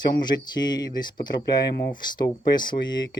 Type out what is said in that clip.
Цьому житті і десь потрапляємо в стовпи свої.